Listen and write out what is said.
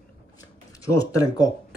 Suosittelen kokkeille.